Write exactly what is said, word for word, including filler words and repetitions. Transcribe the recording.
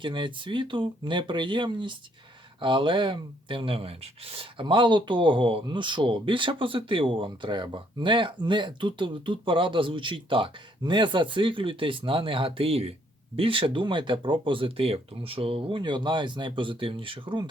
Кінець світу, неприємність, але тим не менш. Мало того, ну що, більше позитиву вам треба. Не, не, тут, тут порада звучить так: не зациклюйтесь на негативі. Більше думайте про позитив, тому що Вуньо одна із найпозитивніших рун.